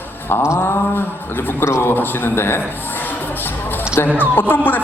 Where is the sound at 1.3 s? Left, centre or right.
Left.